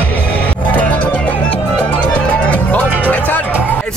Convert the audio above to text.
Oh, it's on. It's